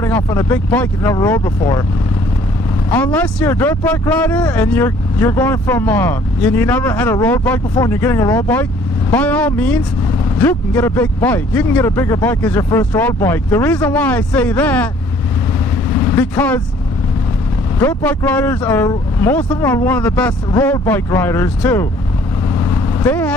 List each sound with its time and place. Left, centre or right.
0.0 s speech: centre
2.9 s speech: centre
16.2 s speech: centre
17.7 s speech: centre
23.0 s speech: centre